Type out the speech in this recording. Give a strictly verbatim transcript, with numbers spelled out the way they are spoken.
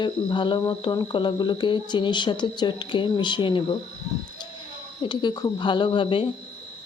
ভালো মতন কলাগুলোকে চিনির সাথে চটকে মিশিয়ে নেব। এটাকে খুব ভালোভাবে।